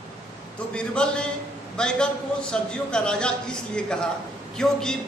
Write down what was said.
तो बीरबल ने बैगन को सब्जियों का राजा इसलिए कहा क्योंकि।